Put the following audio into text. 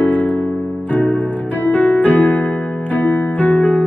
(no speech)